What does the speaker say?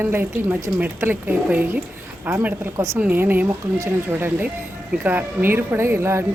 అయితే ఈ మధ్య మిడతలు ఎక్కువైపోయాయి. ఆ మిడతల కోసం నేను ఏ మొక్కలు ఉంచానో చూడండి. ఇంకా మీరు కూడా ఇలాంటి.